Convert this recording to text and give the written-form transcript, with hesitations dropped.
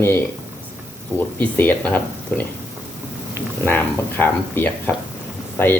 นี่ สูตรพิเศษนะครับ ตัวนี้ น้ำมะขามเปียกครับ ใส่